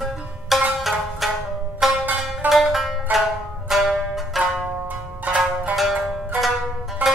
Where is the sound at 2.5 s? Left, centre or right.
Centre.